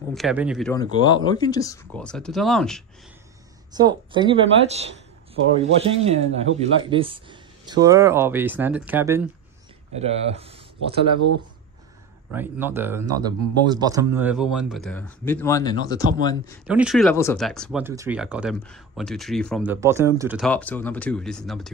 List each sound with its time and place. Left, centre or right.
0.1 s speech: centre
1.0 s speech: centre
3.7 s speech: centre
9.9 s speech: right
12.3 s speech: centre
16.6 s speech: centre